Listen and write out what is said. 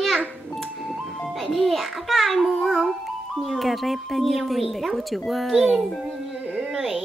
Nha. Vậy thì có ai mua không? Nhiều. Cà rem bao nhiêu tiền vậy cô chú ơi?